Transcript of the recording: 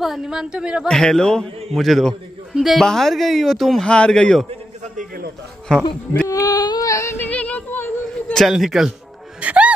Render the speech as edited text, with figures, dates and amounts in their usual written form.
नहीं मानते मेरा। हेलो, मुझे दो। बाहर गई हो तुम, हार गई हो। हाँ चल निकल।